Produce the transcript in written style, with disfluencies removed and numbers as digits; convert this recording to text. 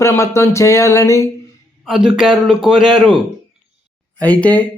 అప్రమత్తం చేయాలని అధికారులు కోరారు. అయితే.